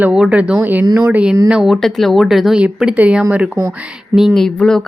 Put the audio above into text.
ஓடுறதும் என்னோட எண்ண ஓட்டத்தில் ஓடுறதும் எப்படி தெரியாமல் இருக்கும்? நீங்கள் இவ்வளோ.